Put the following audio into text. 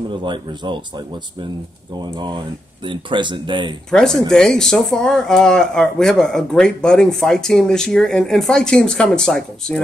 Of the like results, like what's been going on in present day? Present day, so far, we have a great budding fight team this year, and fight teams come in cycles. You